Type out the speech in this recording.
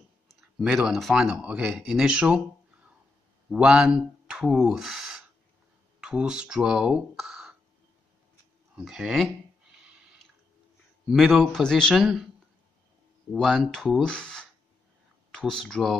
Middle and final. Okay, initial, one tooth, two stroke. Okay, middle position, one tooth, two stroke.